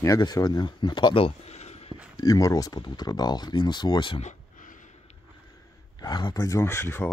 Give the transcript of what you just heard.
Снега сегодня нападало. И мороз под утро дал. Минус 8. А мы пойдем шлифовать.